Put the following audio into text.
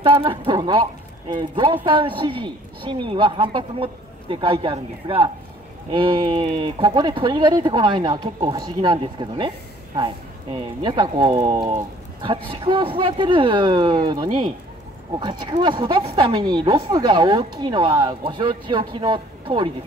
豚などの、増産指示、市民は反発もって書いてあるんですが、ここで鳥が出てこないのは結構不思議なんですけどね。はい。皆さんこう、家畜を育てるのに、こう家畜が育つためにロスが大きいのはご承知おきの通りです。